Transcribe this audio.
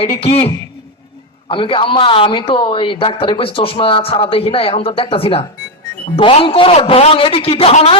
এটি কি? আমি কি আম্মা, আমি তো এই ডাক্তারের কাছে চশমা ছাড়া দেখি না, এখন তো দেখতাছি না। ঢং করো ঢং, এটি কি দেখো না?